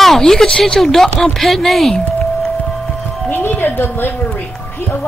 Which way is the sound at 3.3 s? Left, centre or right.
Left.